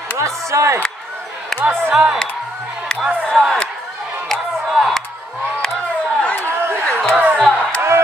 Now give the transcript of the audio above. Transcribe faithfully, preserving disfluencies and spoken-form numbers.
わっしょいわっしょいわっしょい。